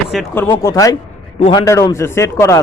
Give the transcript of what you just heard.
Set করব কোথায়? 200 ওমসে set করা।